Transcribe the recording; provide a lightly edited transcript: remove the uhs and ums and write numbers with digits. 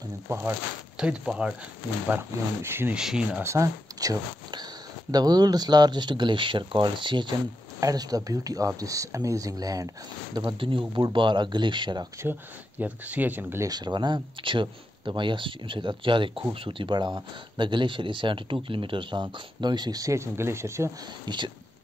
یِم پہاڑ، تھٔدۍ پہاڑ، یِم برف، یِمن شیٖنٕے شیٖن آسان چھِ۔ The world's largest glacier called Siachen adds to the beauty of this amazing land. دَپان دُنیاہُک بوٚڑ بار اکھ گلیشر اکھ چھُ، یَتھ سیاچن گلیشر وَنان چھِ۔ دَپان یہِ ہسا چھُ اَمہِ سۭتۍ اَتھ زیادَے خوٗبصوٗرتی بَڑاوان۔ The glacier is 72 kilometers long. دَپان یُس یہِ سیاچن گلیشر چھُ، یہِ چھِ۔